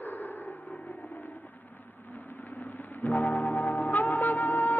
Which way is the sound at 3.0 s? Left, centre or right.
Left.